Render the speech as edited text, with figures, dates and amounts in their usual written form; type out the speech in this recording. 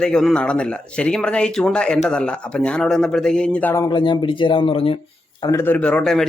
ഒന്നും നടന്നില്ല. ശരിക്കും പറഞ്ഞാൽ ഈ ചൂണ്ട എന്റെതല്ല. അപ്പം ഞാൻ അവിടെ നിന്നപ്പോഴത്തേക്ക് ഇനി താടാ മക്കളെ ഞാൻ പിടിച്ചു തരാമെന്ന് പറഞ്ഞു. അവന്റെ അടുത്ത് ഒരു ബെറോട്ടയും മേടിച്ച്.